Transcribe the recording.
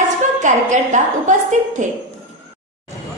भाजपा कार्यकर्ता उपस्थित थे।